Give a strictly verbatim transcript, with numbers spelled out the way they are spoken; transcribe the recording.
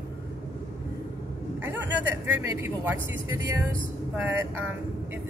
I don't know that very many people watch these videos, but um, if